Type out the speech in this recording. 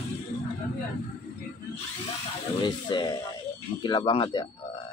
Wis, mengkilap banget ya.